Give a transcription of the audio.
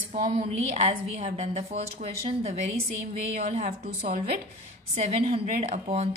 Form only as we have done the first question, the very same way you all have to solve it. 700 upon